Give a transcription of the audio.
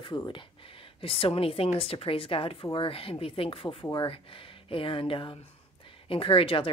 Food. There's so many things to praise God for and be thankful for, and encourage others.